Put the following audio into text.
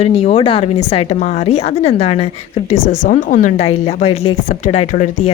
ഒരു neo Darwinism ആയിട്ട് മാറി. അതിനെന്താണ് ക്രിറ്റിസിസം ഒന്നും ഉണ്ടായില്ല. വൈഡ്ലി അക്സെപ്റ്റഡ് ആയിട്ടുള്ളൊരു തിയറി.